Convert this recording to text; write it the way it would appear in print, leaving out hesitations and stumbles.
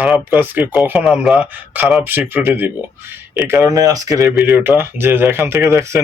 খারাপ কাজকে কখন আমরা খারাপ স্বীকৃতি দিব। এই কারণে আজকের এই ভিডিওটা যে যেখান থেকে দেখছেন।